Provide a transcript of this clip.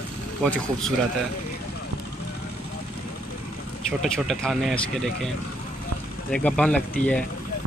बहुत ही खूबसूरत है। छोटे छोटे थाने हैं इसके, देखें ये गब्बन लगती है।